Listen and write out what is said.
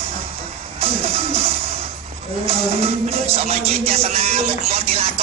សូមអញ្ជើញទស្សនាមុខមាត់កីឡាករ។